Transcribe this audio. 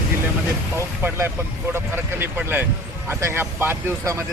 जिल्ह्यामध्ये पाऊस पडलाय, पण थोडंफार कमी पडलाय. आता ह्या 5 दिवसामध्ये.